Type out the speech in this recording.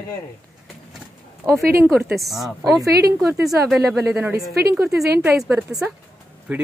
ಓ, feeding kurtis. ಓ, feeding kurtis available ಇದೆ ನೋಡಿ. Feeding kurtis ಏನು ಪ್ರೈಸ್ ಬರುತ್ತೆ ಸರ್?